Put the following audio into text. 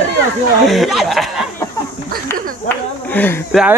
Ya.